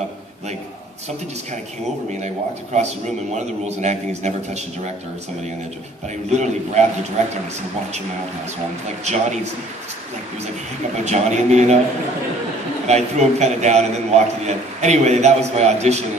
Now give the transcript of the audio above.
Like, something just kind of came over me, and I walked across the room, and one of the rules in acting is never touch the director or somebody on the, but I literally grabbed the director and I said, "Watch your mouth, asshole." And like Johnny's, like, there was like a hiccup of Johnny in me, you know? And I threw him kind of down and then walked to the end. Anyway, that was my audition.